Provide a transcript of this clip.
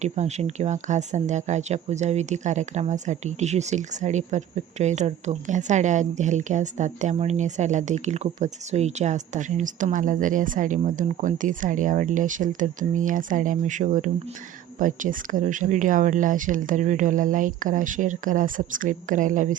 Function किंवा खास संध्याकाळच्या पूजाविधी कार्यक्रमासाठी tissue silk sari perfect choice ठरतो. या साड्या अगदी हलक्या असतात, त्यामुळे नेसायला देखील खूपच सोयीच्या असतात. फ्रेंड्स, तुम्हाला जर या साडीमधून कोणती साडी आवडली असेल तर तुम्ही या साड्या मिशोवरून परचेस करू शकता. व्हिडिओ आवडला असेल तर व्हिडिओला लाईक करा, शेअर करा, सबस्क्राईब करायला विसरू.